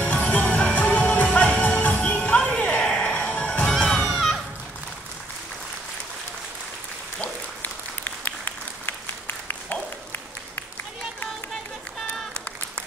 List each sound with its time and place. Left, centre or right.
0.0 s music: left; by 4.4 s centre
7.2 s applause: left
9.5 s a sound: left